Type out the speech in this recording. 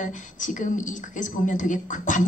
지금 이 극에서 보면 되게 그